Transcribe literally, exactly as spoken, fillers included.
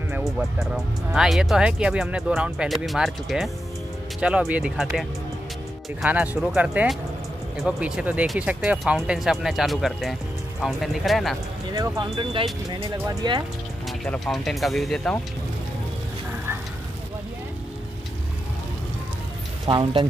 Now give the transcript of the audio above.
मैं वो बात कर रहा हूँ। हाँ ये तो है कि अभी हमने दो राउंड पहले भी मार चुके हैं। चलो अब ये दिखाते हैं, दिखाना शुरू करते हैं। देखो पीछे तो देख ही सकते हैं, फाउंटेन से अपने चालू करते हैं। फाउंटेन दिख रहा है ना, ये देखो फाउंटेन गाइस मैंने लगवा दिया है। हाँ चलो फाउंटेन का व्यू देता हूँ। फाउंटेन।